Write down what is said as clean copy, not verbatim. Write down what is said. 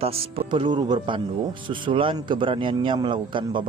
Peluru berpandu susulan keberaniannya melakukan babak.